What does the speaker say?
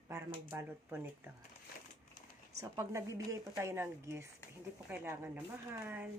Para magbalot po nito. So, pag nagbibigay po tayo ng gift, hindi po kailangan na mahal.